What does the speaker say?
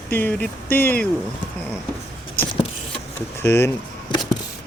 ติ้วติ้วติ้ว คึกคืน